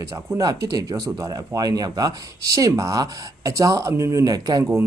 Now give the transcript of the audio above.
ကြောင့်ခုနပြစ်တင်ပြောဆိုသွားတဲ့အဖွားကြီးနှစ်ယောက်ကရှေ့မှာအကြောင်းအမျိုးမျိုးနဲ့ကံကုန်။